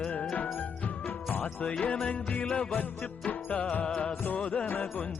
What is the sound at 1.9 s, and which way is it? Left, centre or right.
Jingle bell, left.